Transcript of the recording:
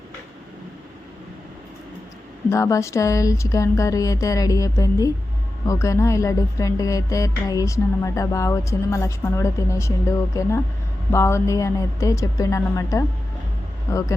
Dhaba style chicken curry అయితే ready అయిపోయింది. ఓకేనా? ఇలా డిఫరెంట్గా అయితే ట్రై చేసిన అనమాట. బాగా వచ్చింది. మా లక్ష్మణ్ కూడా తినేసిండు. ఓకేనా? బాగుంది అని అయితే చెప్పిండు అనమాట. ఓకే.